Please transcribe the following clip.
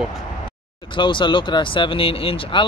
A closer look at our 17-inch alloy.